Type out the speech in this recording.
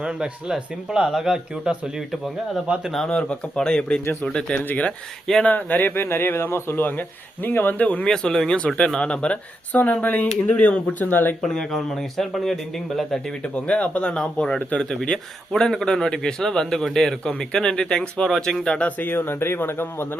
Comment பாக்ஸில் சிம்பிளாக அழகாக க்யூட்டாக சொல்லிவிட்டு போங்க. அதை பார்த்து நானும் ஒரு பக்கம் படம் எப்படி இருந்துச்சுன்னு சொல்லிட்டு தெரிஞ்சுக்கிறேன். ஏன்னா நிறைய பேர் நிறைய விதமாக சொல்லுவாங்க, நீங்கள் வந்து உண்மையாக சொல்லுவீங்கன்னு சொல்லிட்டு நான் நம்புறேன். ஸோ நண்பர்களே, இந்த வீடியோ உங்களுக்கு பிடிச்சிருந்தா லைக் பண்ணுங்க, கமெண்ட் பண்ணுங்க, ஷேர் பண்ணுங்க, டிண்டிங் பெல்லை தட்டி விட்டு போங்க. அப்போ தான் நான் போகிற அடுத்தடுத்த வீடியோ உடனுக்குடன் நோட்டிஃபிகேஷன் வந்து கொண்டே இருக்கும். மிக்க நன்றி. Thanks for வாட்சிங். Tata, see you. நன்றி, வணக்கம், வந்தனம்.